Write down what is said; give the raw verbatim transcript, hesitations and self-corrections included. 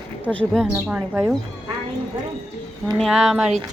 પછી ભેંસને પાણી પાયું. અને આ અમારી.